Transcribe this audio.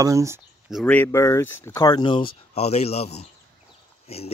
Robins, the red birds, the cardinals, oh, they love them. And